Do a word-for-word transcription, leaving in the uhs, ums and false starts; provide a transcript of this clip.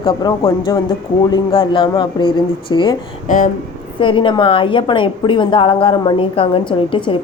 அதுக்கப்புறம் கொஞ்சம் வந்து கூலிங்காக இல்லாமல் அப்படி இருந்துச்சு. சரி, நம்ம ஐயப்பனை எப்படி வந்து அலங்காரம் பண்ணியிருக்காங்கன்னு சொல்லிட்டு சரி.